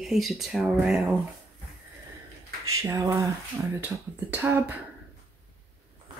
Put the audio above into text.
Heated towel rail, shower over top of the tub.